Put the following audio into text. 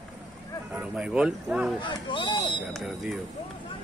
Aroma de gol. Uf, se ha perdido.